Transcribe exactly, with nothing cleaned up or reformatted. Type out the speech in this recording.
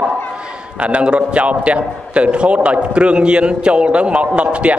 អានឹងរត់ចោលផ្ទះទៅ រហូតដល់គ្រឿងញៀនចូលទៅមកដុតផ្ទះ។